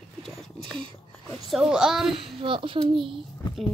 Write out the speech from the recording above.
Jasmine's kind of backwards. So, Vote for me.